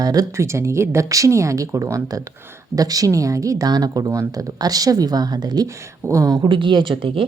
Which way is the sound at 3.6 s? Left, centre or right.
Right.